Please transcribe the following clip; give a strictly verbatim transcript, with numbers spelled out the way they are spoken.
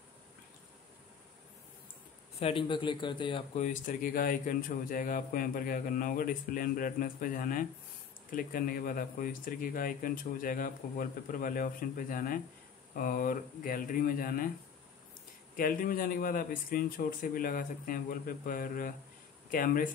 Setting पर click करते ही आपको इस तरीके का आइकन शो हो जाएगा। आपको यहाँ पर क्या करना होगा, display and brightness पर जाना है। क्लिक करने के बाद आपको इस तरीके का आइकन शो हो जाएगा। आपको वॉलपेपर वाले ऑप्शन पर जाना है और गैलरी में जाना है। गैलरी में जाने के बाद आप स्क्रीनशॉट से भी लगा सकते हैं, वॉलपेपर, कैमरे से।